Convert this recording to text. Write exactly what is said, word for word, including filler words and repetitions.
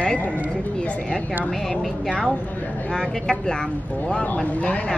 Thì mình sẽ chia sẻ cho mấy em mấy cháu à, cái cách làm của mình như thế nào.